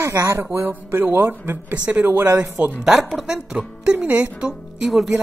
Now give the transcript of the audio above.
Cagar, weón, pero weón, me empecé pero weón a desfondar por dentro. Terminé esto y volví a la